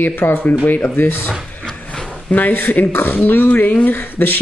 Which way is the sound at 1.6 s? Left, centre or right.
Centre.